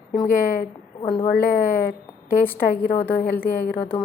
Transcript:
ನಿಮಗೆ ಒಂದು ಒಳ್ಳೆ ಟೇಸ್ಟಾಗಿರೋದು, ಹೆಲ್ದಿಯಾಗಿರೋದು.